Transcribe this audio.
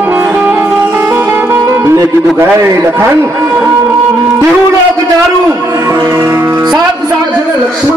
મેં કીધું કે લખન, તિહુ લોક જારું સાત સાગર લક્ષ્મણ.